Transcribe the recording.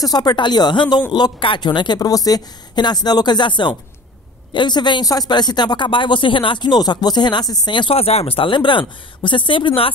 É só apertar ali, ó, Random Location, né? Que é pra você renascer na localização. E aí você vem só esperar esse tempo acabar e você renasce de novo. Só que você renasce sem as suas armas, tá? Lembrando, você sempre nasce.